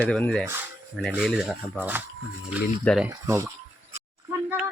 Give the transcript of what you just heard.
ಅದು ಬಂದಿದೆ, ಮನೆಯಲ್ಲಿ ಹೇಳಿದ ಭಾವ ಎಲ್ಲಿದ್ದಾರೆ ಹೋಗು.